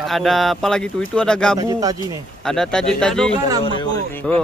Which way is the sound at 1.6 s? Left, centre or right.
Centre.